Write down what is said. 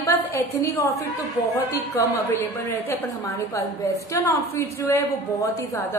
पास ethnic outfit तो बहुत ही कम available रहता है, पर हमारे पास वेस्टर्न आउटफिट जो है वो बहुत ही ज्यादा।